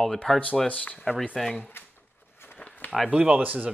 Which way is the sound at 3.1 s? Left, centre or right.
Right.